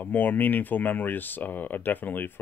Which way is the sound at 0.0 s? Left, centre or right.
Left.